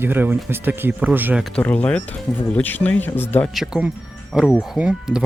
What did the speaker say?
Гривень ось такий прожектор LED вуличний з датчиком руху.